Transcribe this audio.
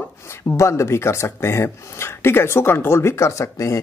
बंद भी कर सकते हैं, ठीक है, इसको कंट्रोल भी कर सकते हैं।